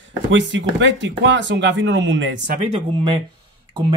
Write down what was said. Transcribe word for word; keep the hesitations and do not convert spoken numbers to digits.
Questi cubetti qua sono alla fine non munnezza. Sapete come, come